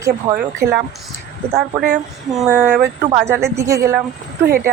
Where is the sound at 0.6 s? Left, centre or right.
Right.